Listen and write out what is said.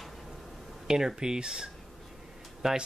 Inner piece. Nice.